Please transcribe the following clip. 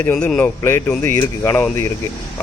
வந்து இன்னும் பிளேட் வந்து இருக்குது, கனம் வந்து இருக்குது.